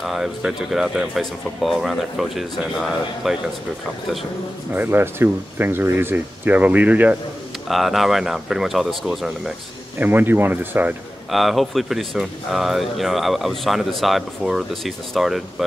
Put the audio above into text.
It was great to get out there and play some football around their coaches and play against a good competition. All right, last two things are easy. Do you have a leader yet? Not right now. Pretty much all the schools are in the mix. And when do you want to decide? Hopefully pretty soon. I was trying to decide before the season started, but